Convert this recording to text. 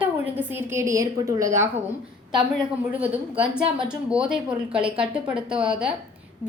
ஒழுங்கு சீர்கேடு ஏற்பட்டுள்ளதாகவும், தமிழகம் முழுவதும் கஞ்சா மற்றும் போதைப் பொருட்களை கட்டுப்படுத்தாத.